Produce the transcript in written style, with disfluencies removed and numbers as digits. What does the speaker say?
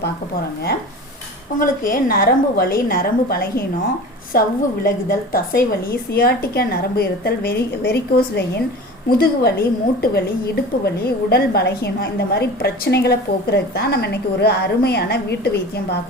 பார்க்க போகிறோங்க. உங்களுக்கு நரம்பு வலி, நரம்பு பலகீனம், சவ்வு விலகுதல், தசை வலி, சியாட்டிக்கா நரம்பு இருத்தல், வெரிகோஸ் வெயின், முதுகு வலி, மூட்டு வலி, இடுப்பு வலி, உடல் பலகீனம், இந்த மாதிரி பிரச்சனைகளை போக்குறதுக்கு தான் நம்ம இன்றைக்கி ஒரு அருமையான வீட்டு வைத்தியம் பார்க்க.